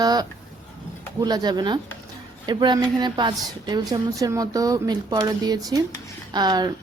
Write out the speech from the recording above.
গুলা যাবে না। এরপর আমি এখানে 5 টেবিল চামচের মতো মিল্ক পাউডার দিয়েছি। আর